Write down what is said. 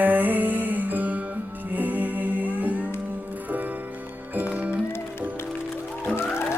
Baby.